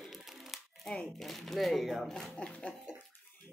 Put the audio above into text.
There you go. There you go.